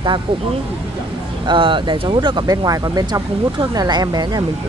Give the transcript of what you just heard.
Ta cũng để cho hút thuốc ở bên ngoài, còn bên trong không hút thuốc nên là em bé nhà mình cũng.